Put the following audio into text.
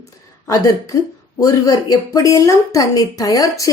அதற்கு ஒருவர் எப்படியெல்லாம் தன்னை தயார்